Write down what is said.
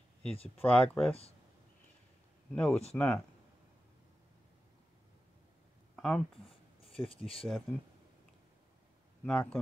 Is it progress? No, it's not. I'm 57. Not going